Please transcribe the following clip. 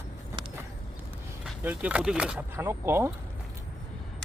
10개 구더기를 다 파놓고.